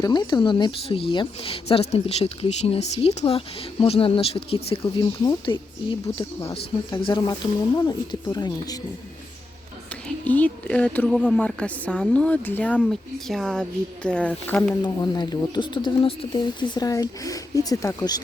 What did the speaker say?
Мити, воно не псує. Зараз тим більше відключення світла, можна на швидкий цикл вімкнути і буде класно. Так, з ароматом лимону і типу органічний. І торгова марка Сано для миття від кам'яного нальоту 199 Ізраїль. І це також.